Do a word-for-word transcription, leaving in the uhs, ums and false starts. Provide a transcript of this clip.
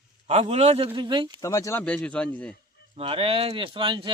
હા, બોલો જગદીશભાઈ. તમારે ચલા ભેંસ વેચવાની છે? મારે વેચવાની છે.